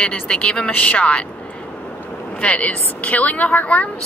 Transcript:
It is they gave him a shot that is killing the heartworms.